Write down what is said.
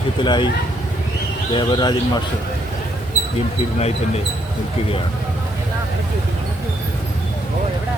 ത്തിലായി ദേവരാജൻ മാഷ് ഗംഭീരനായി തന്നെ നിൽക്കുകയാണ്.